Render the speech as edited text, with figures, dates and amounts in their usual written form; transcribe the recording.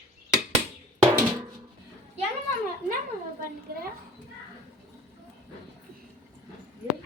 எங்க மாமா, என்ன மாமா பண்ணிக்கிற?